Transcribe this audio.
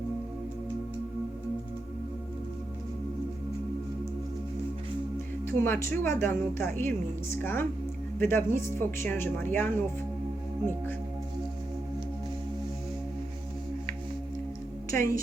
Tłumaczyła Danuta Irmińska, Wydawnictwo Księży Marianów, MIK. Część.